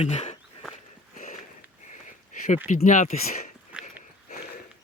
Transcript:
Щоб піднятись.